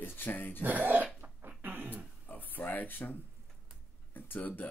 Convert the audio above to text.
It's changing a fraction into a decimal.